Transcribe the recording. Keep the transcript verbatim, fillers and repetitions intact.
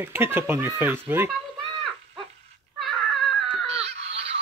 Got ketchup on your face, buddy.